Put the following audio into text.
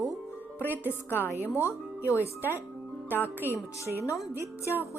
Притискаємо і ось таким чином відтягуємо.